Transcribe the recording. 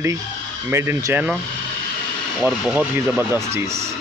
Made in China और बहुत ही ज़बरदस्त चीज़।